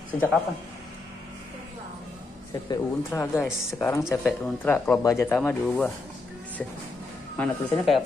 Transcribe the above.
Sejak kapan? CP Ultra guys. Sekarang CP Ultra, kalau Bajatama diubah. Mana tulisannya kayak